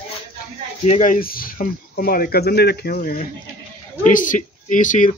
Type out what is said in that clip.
ये गाइस हम हमारे कज़न ने रखे हुए हैं। इस ईद।